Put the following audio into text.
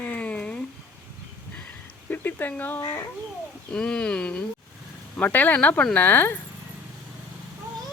குட்டி தங்கம். மட்டையெல்லாம் என்ன பண்ண?